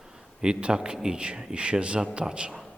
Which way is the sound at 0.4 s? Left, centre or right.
Centre.